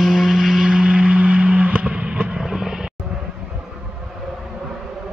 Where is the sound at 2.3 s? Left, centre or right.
Centre.